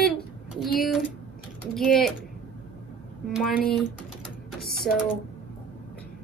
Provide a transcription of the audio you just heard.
Did you get money so?